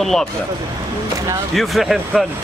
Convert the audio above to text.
طلابنا. يفرح القلب.